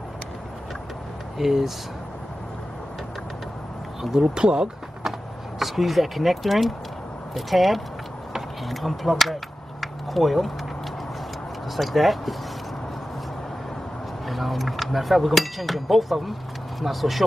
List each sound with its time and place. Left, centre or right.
1.4 s speech: centre
4.0 s speech: centre
5.6 s speech: centre
8.3 s a sound: centre
11.7 s speech: centre
14.2 s speech: centre